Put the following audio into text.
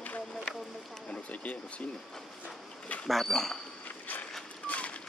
មើលកូនមើលចៅ រូបស្អីគេរូបស៊ីន បាទបង។